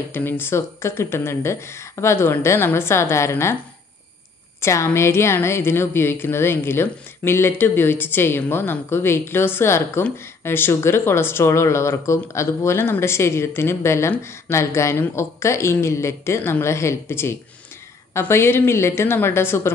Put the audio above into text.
വൈറ്റമിൻസും ഒക്കെ കിട്ടുന്നുണ്ട്. അപ്പോൾ അതുകൊണ്ട് നമ്മൾ സാധാരണ ചാമേരിയാണ് ഇതിന് ഉപയോഗിക്കുന്നത് എങ്കിലും മില്ലറ്റ് ഉപയോഗിച്ച് ചെയ്യുമ്പോൾ നമുക്ക് വെയിറ്റ് ലോസുകാർക്കും ഷുഗർ കൊളസ്ട്രോൾ ഉള്ളവർക്കും അതുപോലെ നമ്മുടെ ശരീരത്തിന് ബലം നൽകാനും ഒക്കെ ഈ മില്ലറ്റ് നമ്മളെ ഹെൽപ്പ് ചെയ്യും. അപ്പോൾ ഈ ഒരു മില്ലറ്റ് നമ്മുടെ സൂപ്പർ